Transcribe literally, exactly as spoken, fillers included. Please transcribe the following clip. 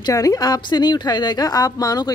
जानी आपसे नहीं उठाया जाएगा, आप मानो कोई।